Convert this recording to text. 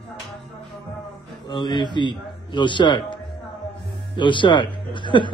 8 feet. Yo, Shaq. Yo, Shaq.